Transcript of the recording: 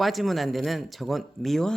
빠지면 안 되는 저건 미화.